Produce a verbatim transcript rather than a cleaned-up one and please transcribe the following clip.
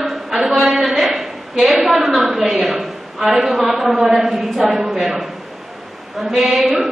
അതുപോലെ തന്നെ കേൾക്കാനും നമുക്ക് കഴിയണം. അറിവ് മാത്രം പോരാ, തിരിച്ചറിവും വേണം. നന്മയെയും.